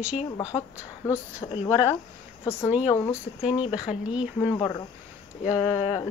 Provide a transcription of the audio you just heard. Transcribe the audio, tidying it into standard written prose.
ماشي، بحط نص الورقة في الصينية ونص التاني بخليه من بره.